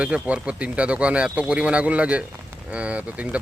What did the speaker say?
হয়েছে পরপর তিনটা দোকানে এত পরিমাণ আগুন লাগে, তো তিনটা।